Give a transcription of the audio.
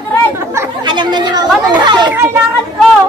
Alam na niya makukuha. Kailangan ko.